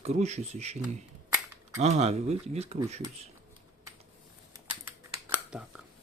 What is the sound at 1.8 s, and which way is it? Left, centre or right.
Speech, right.